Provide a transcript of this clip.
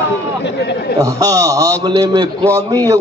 हाँ, हमने में कमी।